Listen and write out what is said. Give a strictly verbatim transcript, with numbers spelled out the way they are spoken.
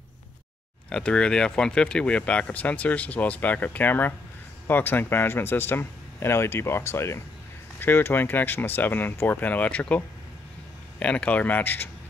At the rear of the F one fifty, we have backup sensors as well as backup camera, box link management system, and L E D box lighting. Trailer towing connection with seven and four pin electrical, and a color matched